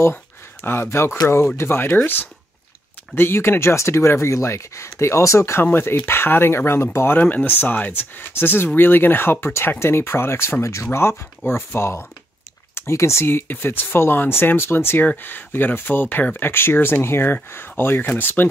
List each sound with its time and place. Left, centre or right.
0.1 s speech: left
3.2 s speech: left
7.2 s speech: left